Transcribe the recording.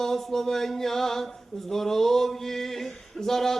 Благословення в здоров'ї, заради.